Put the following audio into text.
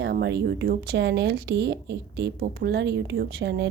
আমার ইউটিউব চ্যানেলটি একটি popular YouTube channel.